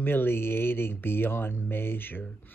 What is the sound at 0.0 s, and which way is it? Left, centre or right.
Speech, left.